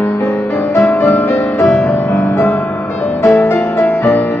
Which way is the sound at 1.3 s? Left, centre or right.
Left.